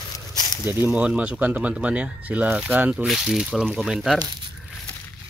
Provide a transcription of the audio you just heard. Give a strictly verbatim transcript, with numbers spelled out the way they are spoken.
Jadi mohon masukan teman-teman ya, silakan tulis di kolom komentar.